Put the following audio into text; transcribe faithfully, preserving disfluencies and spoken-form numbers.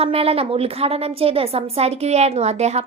സമ്മേളനം ഉദ്ഘാടനം ചെയ്ത് സംസാരിക്കുകയായിരുന്നു അദ്ദേഹം.